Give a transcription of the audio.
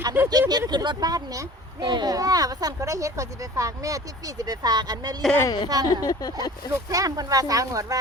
อันนั้นเก็บเห็ดขึ้นรถบ้านแหมแม่ว่าซั่นเขาได้เห็ดเขาสิไปฝากแม่ที่พี่สิไปฝากอันแม่เลี้ยงว่าซั่น ลูกแซมเพิ่นว่าสาวหนวดว่า